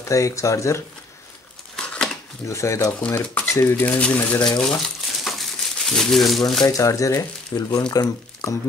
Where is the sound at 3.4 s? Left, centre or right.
Left.